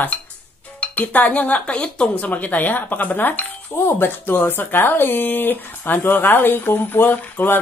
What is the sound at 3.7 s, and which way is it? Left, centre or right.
Speech, left.